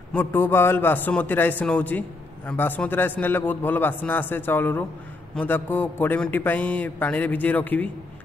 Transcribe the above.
ମୁଁ 2 bowl basmati rice ନେଉଛି। Basmati rice ନେଲେ ବହୁତ ଭଲ ବାସ୍ନା ଆସେ ଚାଉଳରୁ। ମୁଁ ତାକୁ 20 ମିନିଟ୍ ପାଇଁ ପାଣିରେ ଭିଜେଇ ରଖିବି।